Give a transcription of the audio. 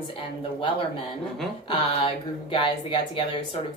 And the Wellermen, group of guys that got together sort of